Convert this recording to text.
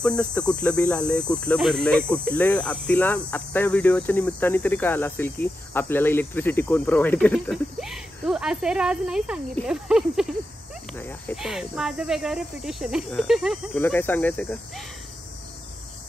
पण नसतं कुठलं बिल आलंय, कुठलं भरलंय, कुठलं. तिला आत्ता या व्हिडिओच्या निमित्ताने तरी कळालं असेल की आपल्याला इलेक्ट्रिसिटी कोण प्रोव्हाइड करतं. तू असे राज नाही सांगितले पाहिजे. नाही, आहे ते आहे ना. माझं वेगळं रेप्युटेशन आहे. हा. तुला काय सांगायचंय का?